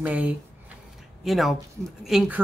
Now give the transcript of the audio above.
May, you know, incur.